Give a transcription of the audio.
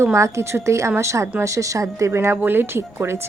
মা কিছুতেই আমার 7 মাসের স্বাদ দেবে না বলে ঠিক করেছে।